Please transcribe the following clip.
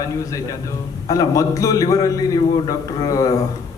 News ಐತೆ ಅದು. ಅಲ್ಲ, ಮೊದಲು ಲಿವರಲ್ಲಿ ನೀವು ಡಾಕ್ಟರ್.